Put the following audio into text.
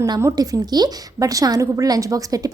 ఉన్నాము టిఫిన్కి. బట్ షానుకు ఇప్పుడు లంచ్ బాక్స్ పెట్టి.